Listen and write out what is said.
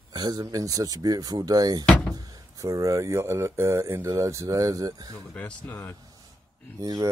Hasn't been such a beautiful day for Yacht Indalo today, has it? Not the best, no. You